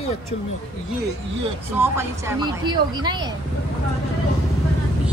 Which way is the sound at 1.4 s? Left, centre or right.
Centre.